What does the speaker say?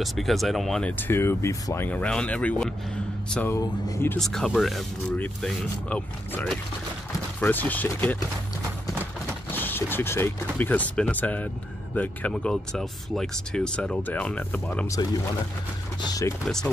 Just because I don't want it to be flying around everywhere. So you just cover everything. Oh, sorry. First you shake it. Shake, shake, shake. Because spinosad, the chemical itself, likes to settle down at the bottom. So you want to shake this a